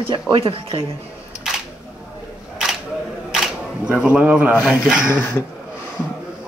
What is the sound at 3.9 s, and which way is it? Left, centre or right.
A man's voice, centre.